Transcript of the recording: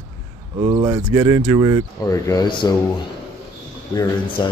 Let's get into it. All right, guys, so we are inside.